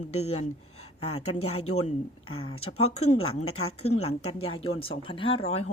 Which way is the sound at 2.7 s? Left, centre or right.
Left.